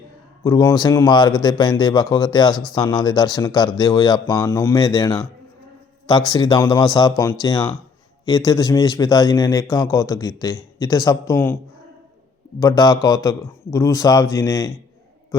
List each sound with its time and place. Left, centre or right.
0.4 s a man's voice: centre
12.5 s a man's voice: centre